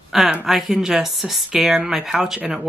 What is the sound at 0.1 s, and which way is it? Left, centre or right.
Speech, centre.